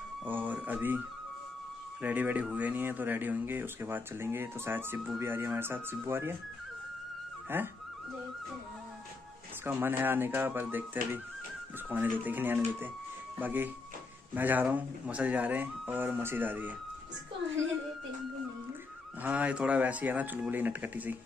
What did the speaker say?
और अभी रेडी वेडी हुए नहीं है तो रेडी होंगे, उसके बाद चलेंगे। तो शायद सिब्बू भी आ रही है हमारे साथ। सिब्बू आ रही है, हैं? इसका मन है आने का, पर देखते हैं अभी इसको आने देते कि नहीं आने देते। बाकी मैं जा रहा हूँ, मौसा जा रहे हैं और मौसी जा रही है। इसको आने देते हैं। हाँ ये थोड़ा वैसी है ना, चुलबुली नटखटी सी।